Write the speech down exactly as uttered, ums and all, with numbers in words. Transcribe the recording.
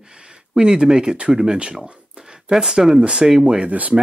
We need to make it two-dimensional. That's done in the same way this